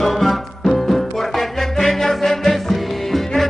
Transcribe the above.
Porque te empeñas en decir que